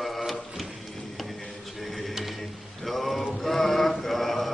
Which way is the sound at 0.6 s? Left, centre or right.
Centre.